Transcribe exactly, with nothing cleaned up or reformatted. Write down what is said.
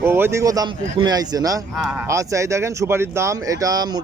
ও, ওইদিকেও দাম কমে আইছে না? আচ্ছা, এই দেখেন সুপারির দাম এটা।